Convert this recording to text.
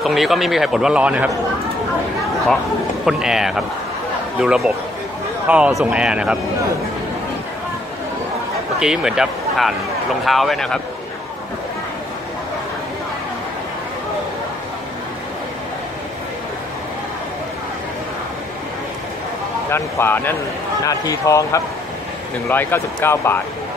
ตรงนี้ก็ไม่มีใครบ่นว่าร้อนนะครับ เพราะพ่นแอร์ครับ ดูระบบ ท่อส่งแอร์นะครับ เมื่อกี้เหมือนจะผ่านรองเท้าไว้นะครับ ด้านขวานั่นนาทีทองครับ199 บาท